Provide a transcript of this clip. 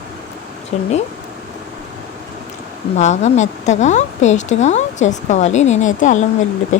చూడండి, బాగా మెత్తగా పేస్ట్గా చేసుకోవాలి. నేనైతే అల్లం వెల్లుల్లి పేస్ట్.